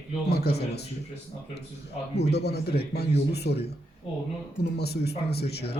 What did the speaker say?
Makasa basıyorum. Burada bana direktman yolu soruyor. Bunun masa üstünü seçiyorum.